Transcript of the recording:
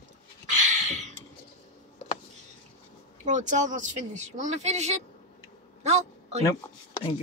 Bro, it's almost finished. You want to finish it? No? Okay. Nope. Thank you.